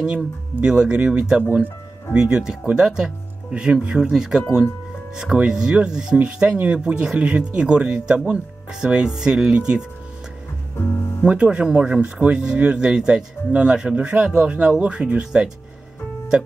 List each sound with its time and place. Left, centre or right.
0.7 s speech: centre
11.2 s speech: right